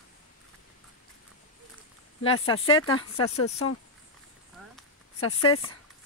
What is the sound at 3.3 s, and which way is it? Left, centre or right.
Speech, left.